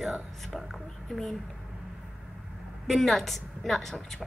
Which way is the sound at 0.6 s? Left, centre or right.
Centre.